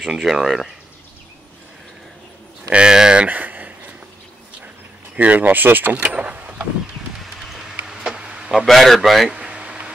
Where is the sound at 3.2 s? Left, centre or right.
Right.